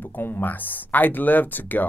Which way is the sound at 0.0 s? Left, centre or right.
Left.